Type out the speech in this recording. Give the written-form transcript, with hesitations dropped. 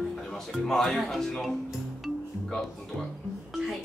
ありましたけど、まあああいう感じのが本当は。はい。